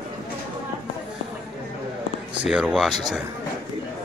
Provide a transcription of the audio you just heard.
Seattle, Washington.